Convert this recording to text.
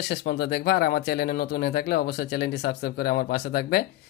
শেষ পর্যন্ত দেখবা। আর আমার চ্যানেলে নতুন হয়ে থাকলে অবশ্যই চ্যানেলটি সাবস্ক্রাইব করে আমার পাশে থাকবে।